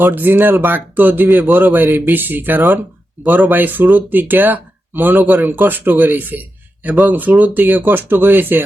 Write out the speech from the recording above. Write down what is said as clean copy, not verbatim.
Original ভাগ তো দিবে বড় ভাইয়ের বেশি, কারণ বড় ভাই শুরুর থেকে মনে করেন কষ্ট করেছে এবং শুরুর থেকে কষ্ট করেছে।